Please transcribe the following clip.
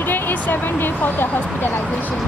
Today is 7 day for the hospitalization.